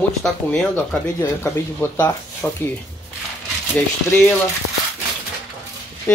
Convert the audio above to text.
Está comendo, acabei de botar, só que de estrela.